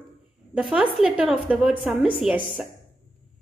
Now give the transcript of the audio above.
The first letter of the word sum is S.